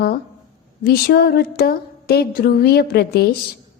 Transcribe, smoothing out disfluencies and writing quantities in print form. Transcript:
विषुववृत्त ते ध्रुवीय प्रदेश.